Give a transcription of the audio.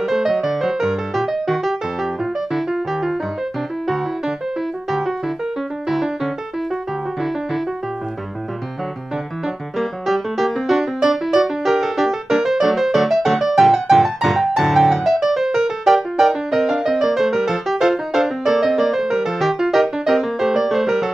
(no speech)